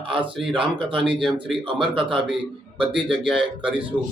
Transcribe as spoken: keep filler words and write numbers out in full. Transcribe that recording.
આ શ્રી રામકથાની જેમ શ્રી અમરકથા બી બધી જગ્યાએ કરીશું.